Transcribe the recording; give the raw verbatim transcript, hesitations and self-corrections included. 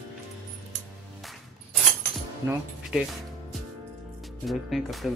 No stay. देखते हैं कब तक।